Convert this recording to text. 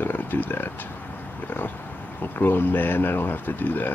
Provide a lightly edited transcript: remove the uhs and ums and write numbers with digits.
Gonna do that. You know, I'm a grown man, I don't have to do that.